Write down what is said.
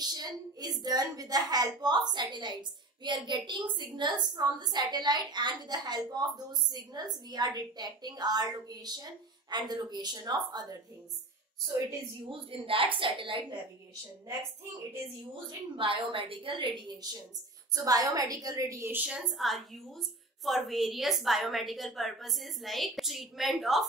Is done with the help of satellites. We are getting signals from the satellite, and with the help of those signals we are detecting our location and the location of other things. So it is used in that satellite navigation. Next thing, it is used in biomedical radiations. So biomedical radiations are used for various biomedical purposes like treatment of